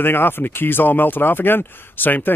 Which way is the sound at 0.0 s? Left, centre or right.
Left.